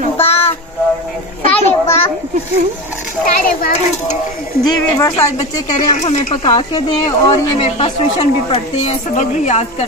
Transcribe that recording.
जी viewers, आज बच्चे कह रहे हैं आप हमें पका के दें और ये मेरे पास ट्यूशन भी पढ़ते हैं, सबक भी याद कर।